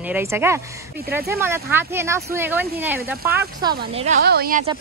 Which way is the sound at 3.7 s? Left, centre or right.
Right.